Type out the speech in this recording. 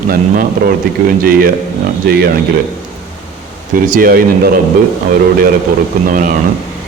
നന്മ പ്രവർത്തിക്കുകയും ചെയ്യുകയാണെങ്കിൽ തീർച്ചയായും നിന്റെ റബ്ബ് അവരോടേറെ പൊറുക്കുന്നവനാണ്.